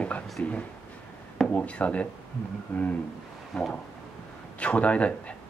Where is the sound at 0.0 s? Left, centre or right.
Left.